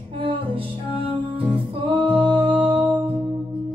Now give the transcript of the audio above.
How the shine fall.